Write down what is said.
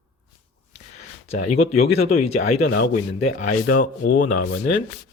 자, 이것도 여기서도 이제 either 나오고 있는데 either or 나오면은